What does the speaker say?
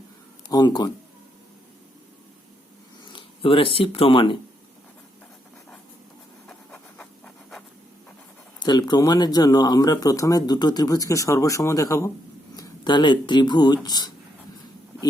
অঙ্কন। এবার আসছি প্রমাণে। তাহলে প্রমাণের জন্য আমরা প্রথমে দুটো ত্রিভুজকে সর্বসম দেখাবো। তাহলে ত্রিভুজ